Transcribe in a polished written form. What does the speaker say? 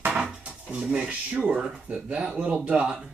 And to make sure that that little dot